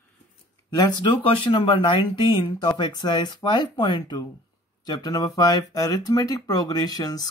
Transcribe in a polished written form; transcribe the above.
Let's do question number 19 of exercise 5.2, chapter number 5, arithmetic progressions,